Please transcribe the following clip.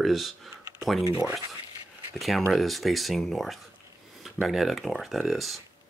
Is pointing north. The camera is facing north. Magnetic north, that is.